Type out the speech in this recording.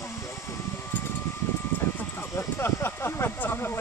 You went tumbling.